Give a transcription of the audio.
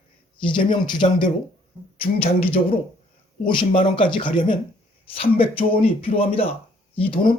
이재명 주장대로 중장기적으로 50만 원까지 가려면 300조 원이 필요합니다. 이 돈은